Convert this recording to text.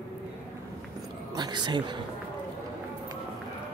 Like I say,